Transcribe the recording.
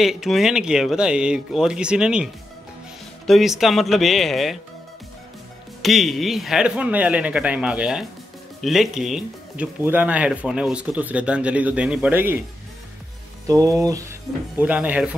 चूहे ने किया है पता है, और किसी ने नहीं। तो इसका मतलब ये है कि हेडफोन नया लेने का टाइम आ गया है, लेकिन जो पुराना हेडफोन है उसको तो श्रद्धांजलि तो देनी पड़ेगी। तो पुराने हेडफोन।